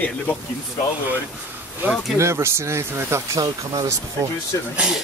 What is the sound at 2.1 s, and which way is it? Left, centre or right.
Speech, right.